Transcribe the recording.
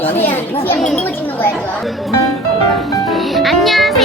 지야 먹는 거 찍는 거야 지금. 안녕하세요.